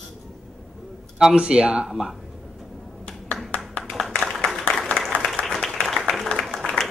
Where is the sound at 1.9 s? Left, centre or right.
Centre.